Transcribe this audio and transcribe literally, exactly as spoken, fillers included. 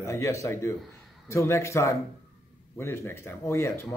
Uh, yes, I do. Till next time. When is next time? Oh, yeah, tomorrow.